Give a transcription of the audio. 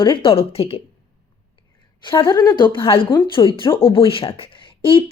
তরফ থেকে। সাধারণত ফাল্গুন, চৈত্র ও বৈশাখ এই।